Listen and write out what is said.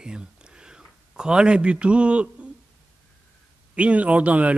Kâle bitu in oradan.